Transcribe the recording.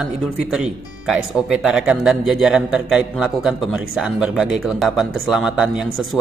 Idul Fitri, KSOP Tarakan dan jajaran terkait melakukan pemeriksaan berbagai kelengkapan keselamatan yang sesuai.